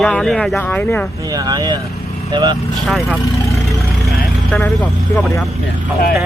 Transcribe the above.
ยาเนี่ยยาไอซ์เนี่ย นี่ไอ้อะใช่ปะ ใช่ครับ ใช่ไหมพี่กบพี่กบสวัสดีครับ เนี่ยของแท้